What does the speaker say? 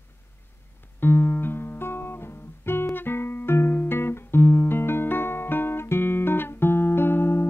(no speech)